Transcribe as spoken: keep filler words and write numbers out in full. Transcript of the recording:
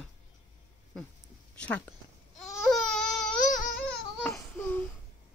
مش هكا.